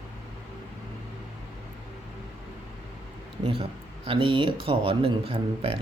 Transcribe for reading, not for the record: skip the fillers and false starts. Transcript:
นี่ครับ อันนี้ขอ1,800